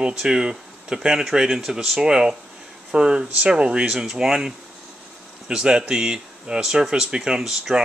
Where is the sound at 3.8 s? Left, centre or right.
Centre.